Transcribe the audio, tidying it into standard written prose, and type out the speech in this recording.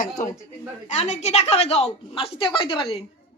এনে কি খাবে জল মাসিতে কইতে পারে।